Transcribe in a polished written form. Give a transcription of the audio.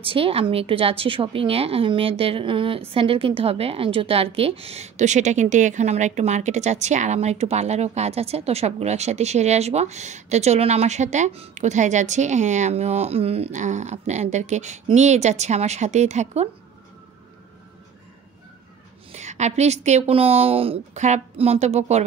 আমি একটু যাচ্ছি শপিংয়ে, মেয়েদের স্যান্ডেল কিনতে হবে, জুতো আর কি। তো সেটা কিনতে এখন আমরা একটু মার্কেটে যাচ্ছি, আর আমার একটু পার্লারও কাজ আছে, তো সবগুলো একসাথে সেরে আসবো। তো চলুন আমার সাথে, কোথায় যাচ্ছি, হ্যাঁ আমিও আপনাদেরকে নিয়ে যাচ্ছি, আমার সাথেই থাকুন। আর প্লিজ কেউ কোনো খারাপ মন্তব্য করবে।